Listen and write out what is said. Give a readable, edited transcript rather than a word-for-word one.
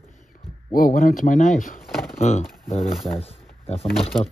Whoa, what happened to my knife? Oh, there it is, guys. Got some more stuff.